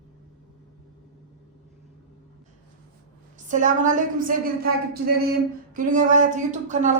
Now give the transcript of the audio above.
Selamun Aleyküm sevgili takipçilerim. Gül'ün Ev Hayatı YouTube kanalı.